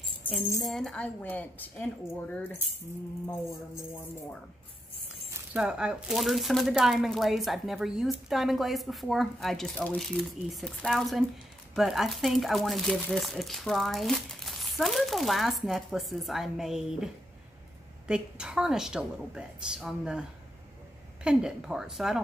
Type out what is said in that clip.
And then I went and ordered more. So I ordered some of the Diamond Glaze. I've never used Diamond Glaze before. I just always use E6000. But I think I want to give this a try. Some of the last necklaces I made, they tarnished a little bit on the pendant part. So I don't